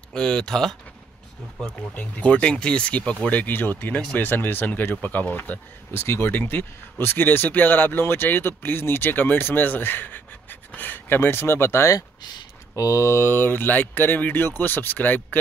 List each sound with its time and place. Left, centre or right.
0.1 s speech: centre
2.0 s speech: centre; by 11.9 s left
11.9 s speech: left
12.7 s speech: left